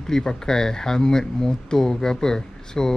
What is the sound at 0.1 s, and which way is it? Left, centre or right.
Speech, centre.